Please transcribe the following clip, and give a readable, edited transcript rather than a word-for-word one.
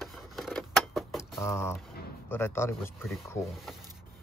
But I thought it was pretty cool.